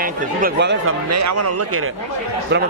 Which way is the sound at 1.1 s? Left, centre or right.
Right.